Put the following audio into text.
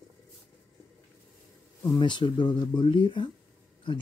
Ho messo il brodo a bollire.